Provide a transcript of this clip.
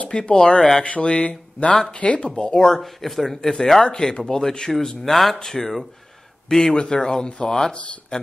People are actually not capable, or if they are capable, they choose not to be with their own thoughts and